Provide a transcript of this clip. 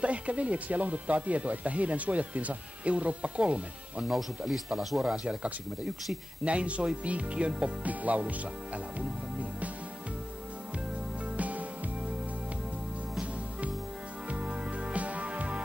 Mutta ehkä veljeksiä lohduttaa tieto, että heidän suojattinsa Eurooppa 3 on noussut listalla suoraan siellä 21. Näin soi Piikkiön poppi laulussa Älä unohda minua.